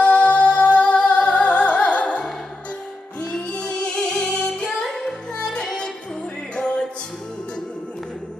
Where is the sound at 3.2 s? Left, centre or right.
Left.